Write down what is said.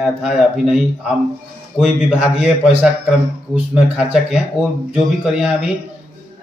था या अभी नहीं, हम कोई विभागीय पैसा क्रम उसमें खर्चा किए हैं, वो जो भी करिए अभी।